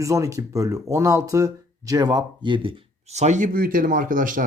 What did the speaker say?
112 bölü 16 cevap 7. Sayıyı büyütelim arkadaşlar.